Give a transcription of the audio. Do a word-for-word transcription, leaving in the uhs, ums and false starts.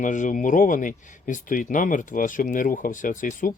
Мурований, він стоїть намертво, а щоб не рухався цей суп.